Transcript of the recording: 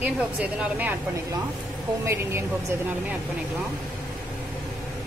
Indian herbs எதுனாலுமே add பண்ணிக்கலாம். Homemade Indian herbs எதுனாலுமே ஆட் பண்ணிக்கலாம்.